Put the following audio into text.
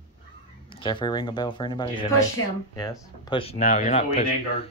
Jeffrey ring a bell for anybody? Yeah. Push him. Yes. Push. No, you're not pushing.